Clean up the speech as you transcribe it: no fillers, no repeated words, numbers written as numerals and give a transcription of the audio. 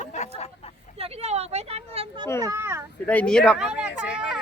อยากเลี้ยวออกไปทางอื่นก่อนค่ะ สิได้หนีดอก เอาเลยค่ะ